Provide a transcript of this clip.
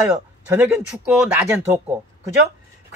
저녁엔 춥고 낮엔 덥고, 그죠?